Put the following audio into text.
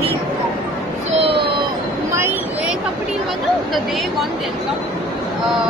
So my என் கம்பெனியில் வந்து the day one they'll come.